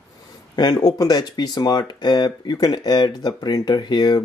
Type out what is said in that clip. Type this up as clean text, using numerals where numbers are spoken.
And open the HP Smart app. You can add the printer here.